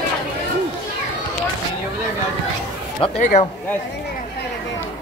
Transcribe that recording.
Over there, guys. Oh, there you go. Guys.